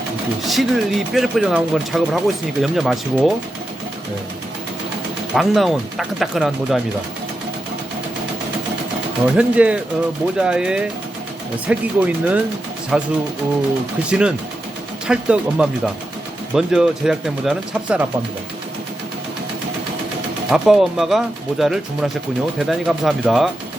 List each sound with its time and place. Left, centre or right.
0.4 s speech: centre
5.3 s speech: centre
9.2 s speech: centre
14.1 s speech: centre
20.5 s speech: centre